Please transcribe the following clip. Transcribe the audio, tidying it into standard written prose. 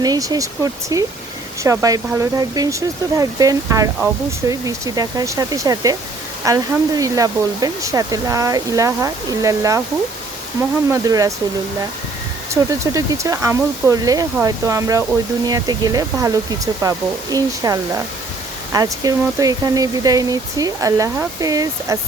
এখানেই শেষ করছি। সবাই ভালো থাকবেন, সুস্থ থাকবেন, আর অবশ্যই বৃষ্টি দেখার সাথে সাথে আলহামদুলিল্লাহ বলবেন, সাথে লা ইলাহা ইল্লাল্লাহু মুহাম্মাদুর রাসূলুল্লাহ। ছোট ছোট কিছু আমল করলে হয়তো আমরা ওই দুনিয়াতে গেলে ভালো কিছু পাবো ইনশাল্লাহ। আজকের মতো এখানেই বিদায় নিচ্ছি। আল্লাহ হাফেজ।